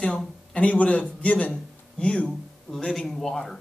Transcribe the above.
Him, and He would have given you living water.